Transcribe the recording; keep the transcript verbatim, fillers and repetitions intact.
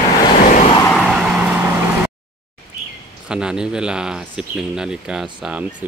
ขณะนี้เวลา สิบเอ็ดนาฬิกาสามสิบ